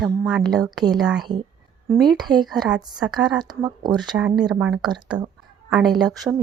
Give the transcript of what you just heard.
मानलं गेलं आहे. मीठ हे घरात सकारात्मक ऊर्जा निर्माण करतं आणि लक्ष्मी.